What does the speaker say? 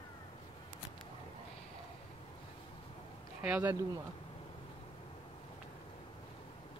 还要再录吗？